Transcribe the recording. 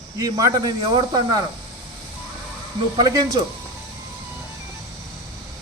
ఈ మాట నేను ఎవరితో అన్నాను? నువ్వు పలికించు.